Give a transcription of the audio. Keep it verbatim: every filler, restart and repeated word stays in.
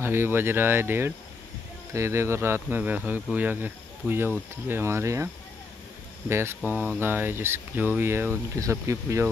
अभी बज रहा है डेढ़। तो ये देखो रात में भैंसों की पूजा के पूजा होती है हमारे यहाँ। भैंस गाय जिस जो भी है उनकी सबकी पूजा।